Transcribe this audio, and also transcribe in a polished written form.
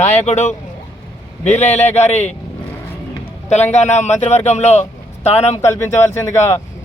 నాయకుడు బీర్ల ఐలయ్య గారి తెలంగాణ మంత్రివర్గంలో స్థానం కల్పించవలసిందిగా.